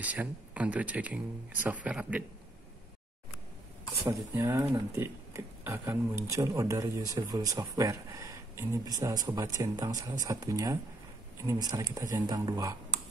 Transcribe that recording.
Untuk checking software update. Selanjutnya nanti akan muncul other usable software. Ini bisa sobat centang salah satunya. Ini misalnya kita centang 2.